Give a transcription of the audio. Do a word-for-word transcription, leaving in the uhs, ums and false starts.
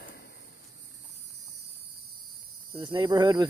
So this neighborhood was